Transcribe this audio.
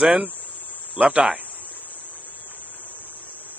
In, left eye.